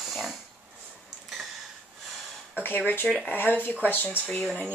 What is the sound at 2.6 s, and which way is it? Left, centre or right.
Speech, left.